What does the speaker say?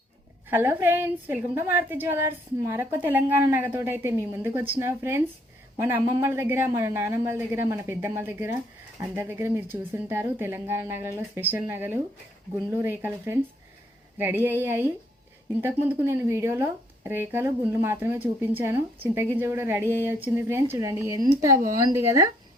Hello friends, welcome to Maruthi Jewellers. మరొక తెలంగాణ నగతోటైతే మీ ముందుకు వచ్చిన ఫ్రెండ్స్. మన అమ్మమ్మల దగ్గర, మన నానమ్మల దగ్గర, మన పెద్దమ్మల దగ్గర, అందరి దగ్గర మీరు చూసుంటారు తెలంగాణ నగలలో స్పెషల్ నగలు గుండ్లు రేఖలు ఫ్రెండ్స్ రెడీ అయ్యాయి. ఇంతకు ముందుకు నేను వీడియోలో రేఖలు గుండ్లు మాత్రమే చూపించాను. చింతగింజ కూడా రెడీ అయ్యి వచ్చింది ఫ్రెండ్స్. చూడండి ఎంత బాగుంది కదా.